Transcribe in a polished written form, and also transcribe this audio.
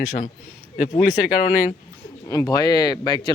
Tension যে পুলিশের কারণে ভয়ে বাইক।